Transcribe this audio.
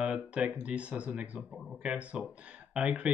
take this as an example. Okay, so I create.